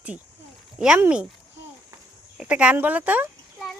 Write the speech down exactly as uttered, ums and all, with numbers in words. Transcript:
Yummy. একটা গান বলো তো।